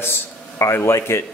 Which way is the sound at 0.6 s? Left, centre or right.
Left.